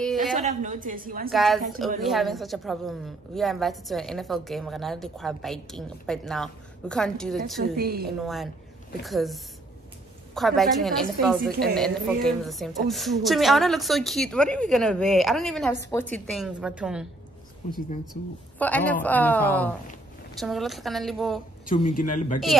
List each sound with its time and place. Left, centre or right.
0.0 s a sound: centre
0.4 s a woman's voice: right
1.3 s a woman's voice: centre
7.6 s a woman's voice: right
8.2 s a woman's voice: centre
18.6 s a woman's voice: centre
21.6 s speech: left